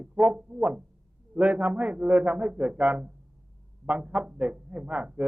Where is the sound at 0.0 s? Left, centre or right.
Right.